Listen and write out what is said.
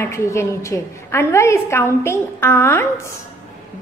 Tree के नीचे। Anwar is counting ants.